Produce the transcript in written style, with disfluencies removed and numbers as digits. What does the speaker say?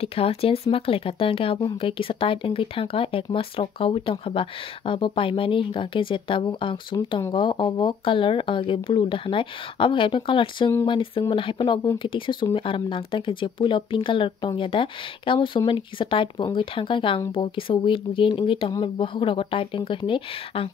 Tikha change ma khlaikha ta hingke abo hingke kisa tight wngwi thangkha ek mas rok kaui tongkha ba abo paimani hingka khe je tabuk ang chum tongo obo colour blue da hinai abo ekdom colour chwngmani chwngmani haiphano obo hingke teisa chumui aram nang ta hingke je puila pink colour tongya da hingke abo chummani kisa tight bo wngwi thangkha hingke ang bo kisa weight gain wngwi tongmani bohok rogo tight wngkha hinui ang.